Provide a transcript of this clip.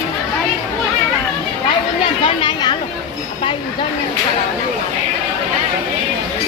ભાઈ, જણ અહીંયા હાલો. ભાઈ જણ.